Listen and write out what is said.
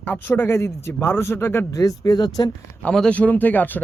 800 টাকায় দিয়ে দিচ্ছি। 1200 টাকার ড্রেস পেয়ে যাচ্ছেন আমাদের শোরুম থেকে 800 টাকা।